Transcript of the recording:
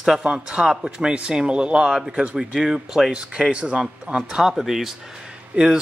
Stuff on top, which may seem a little odd because we do place cases on top of these, is